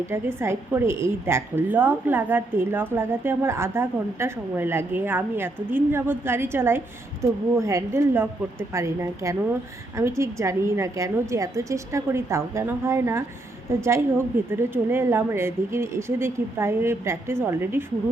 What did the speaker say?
এটাকে সাইড করে এই দেখো লক লাগাতে আমার আধা ঘন্টা সময় লাগে। আমি এতদিন যাবৎ গাড়ি চালাই, তবুও হ্যান্ডেল লক করতে পারি না। কেন আমি ঠিক জানি না, কেন যে এত চেষ্টা করি তাও কেন হয় না। তো যাই হোক, ভেতরে চলে এলাম। এদিকে এসে দেখি প্রায় প্র্যাকটিস অলরেডি শুরু।